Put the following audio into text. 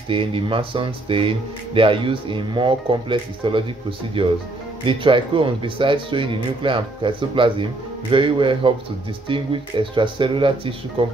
Stain, the Masson stain, they are used in more complex histologic procedures. The trichomes, besides showing the nuclear and cytoplasm, very well help to distinguish extracellular tissue.